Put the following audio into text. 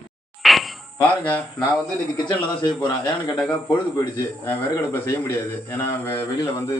பாருங்க, நான் வந்து இன்னைக்கு கிச்சனில் தான் செய்ய போகிறேன். ஏன்னு கேட்டாக்கா பொழுது போயிடுச்சு, விறகடுப்பில் செய்ய முடியாது. ஏன்னா வெளியில் வந்து.